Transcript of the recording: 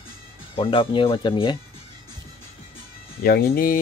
Honda punya macam ni eh. Yang ini.